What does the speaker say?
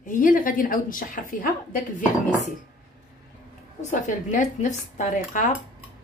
هي اللي غادي نعاود نشحر فيها داك ال vermicelle. وصافي البنات نفس الطريقة.